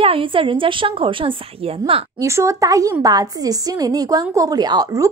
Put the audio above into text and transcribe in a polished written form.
亚于在人家伤口上撒盐嘛。你说答应吧，自己心里那关过不了；如